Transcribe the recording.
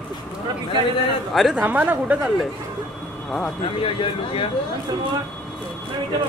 अरे थांबा ना, कुठे चाललंय? हा, ठीक आहे.